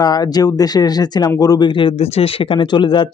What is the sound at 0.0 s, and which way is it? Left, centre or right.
Speech, left.